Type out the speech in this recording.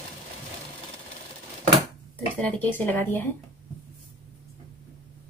तो इस तरह देखिए इसे लगा दिया है।